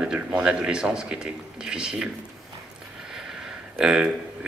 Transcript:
Mon adolescence qui était difficile.